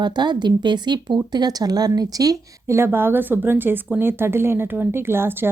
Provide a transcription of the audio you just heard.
తర్వాత దింపేసి పూర్తిగా చల్లారనిచ్చి ఇలా బాగా శుభ్రం చేసుకుని తడి లేనటువంటి గ్లాస్.